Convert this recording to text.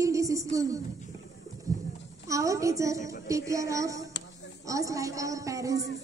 In this school, our teachers take care of us like our parents.